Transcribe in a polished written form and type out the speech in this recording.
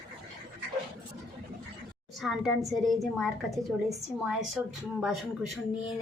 স্নান টান সেরে এই যে মায়ের কাছে চলে এসেছি। মায়ের সব বাসন কুসন নিয়ে।